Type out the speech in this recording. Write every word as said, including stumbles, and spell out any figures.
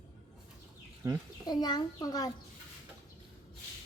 เป็นยังมังกร.